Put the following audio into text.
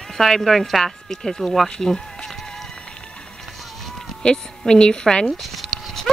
Sorry I'm going fast because we're walking. Here's my new friend.